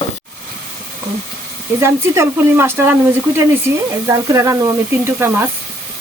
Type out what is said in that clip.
এই যে আমি চিতল ফলি মাছটা রান্না যে কুটে নিছি, এই জাল করে রান্নু আমি 3 টুকরা মাছ।